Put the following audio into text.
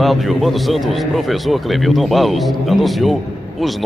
De Urbano Santos, professor Clemilton Barros, anunciou os